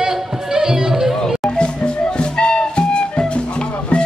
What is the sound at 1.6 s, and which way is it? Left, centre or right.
Music, left.